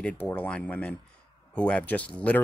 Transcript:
Borderline women who have just literally